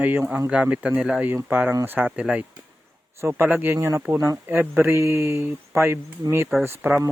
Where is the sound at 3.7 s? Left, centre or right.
Right.